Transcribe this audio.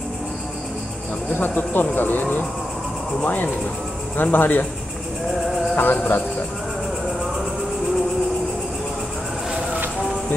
Ya, mungkin 1 ton kali ya ini ya. Lumayan ini. Dengan Bang Hadi ya. Sangat berat sekali.